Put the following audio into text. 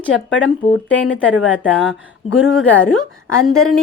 చెప్పడం పూర్తయిన తరువాత గురువుగారు అందరినీ.